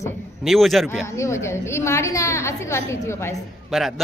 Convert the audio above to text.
90,000 રૂપિયા. હા, 90,000. એ માડીના આશીર્વાદથી થયો ભાઈ. બરાબર.